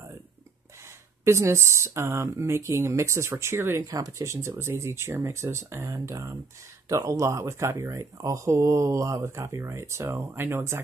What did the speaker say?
business making mixes for cheerleading competitions. It was AZ Cheer Mixes, and dealt a lot with copyright, a whole lot with copyright. So I know exactly.